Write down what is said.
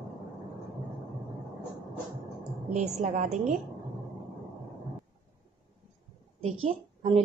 Less लगा देंगे। देखिए हमने।